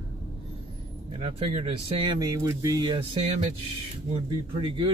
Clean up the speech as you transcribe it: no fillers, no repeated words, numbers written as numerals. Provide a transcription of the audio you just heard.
And I figured a Sammy would be, a sandwich would be pretty good.